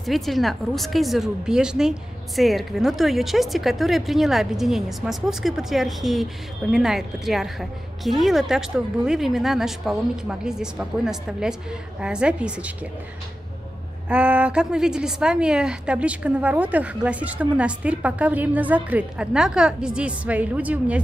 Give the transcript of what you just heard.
Действительно русской зарубежной церкви, но той ее части, которая приняла объединение с Московской патриархией, поминает патриарха Кирилла, так что в былые времена наши паломники могли здесь спокойно оставлять записочки. Как мы видели с вами, табличка на воротах гласит, что монастырь пока временно закрыт. Однако везде есть свои люди. У меня